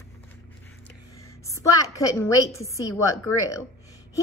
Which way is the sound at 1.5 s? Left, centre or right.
Centre.